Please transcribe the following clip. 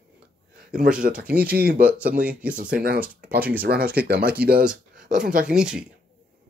He rushes at Takemichi, but suddenly he gets the same roundhouse, Pachin gets the roundhouse kick that Mikey does, but from Takemichi.